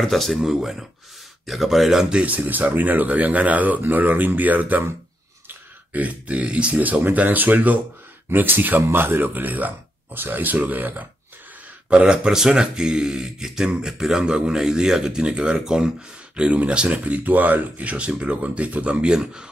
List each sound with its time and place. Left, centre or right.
0.0 s speech: centre; by 4.8 s right
5.9 s speech: right
11.9 s speech: centre